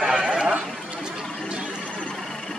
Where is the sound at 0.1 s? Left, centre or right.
Right.